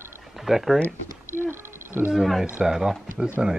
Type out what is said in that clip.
To decorate? Yeah. This is a nice saddle. This is a nice.